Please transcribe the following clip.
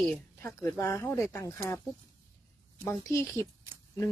ถ้าเกิดว่าเฮาได้ตั้งค่าปุ๊บ บางทีคลิป